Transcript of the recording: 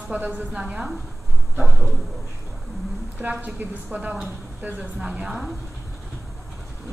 Składał zeznania? Tak to odbywało się. Tak. W trakcie, kiedy składałem te zeznania,